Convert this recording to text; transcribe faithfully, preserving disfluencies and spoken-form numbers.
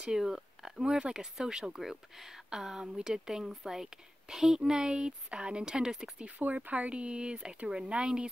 To more of like a social group. Um, we did things like paint nights, uh, Nintendo sixty-four parties, I threw a nineties